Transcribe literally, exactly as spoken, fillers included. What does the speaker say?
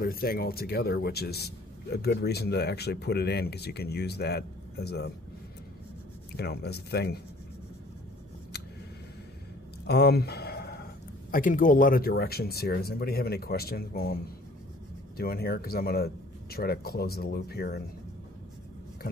thing altogether, which is a good reason to actually put it in, 'cause you can use that as a, you know, as a thing. Um, I can go a lot of directions here. Does anybody have any questions while I'm doing here? 'Cause I'm gonna try to close the loop here and